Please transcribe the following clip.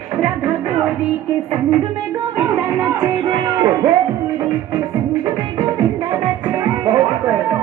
राधा गोरी के संग में गोविंदा नाचे रे, गोरी के संग में गोविंदा नाचे रे। बहुत।